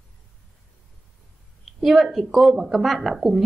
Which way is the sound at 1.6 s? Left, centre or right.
Centre.